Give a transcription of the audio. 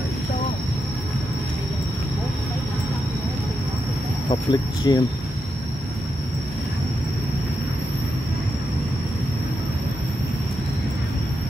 Public gym.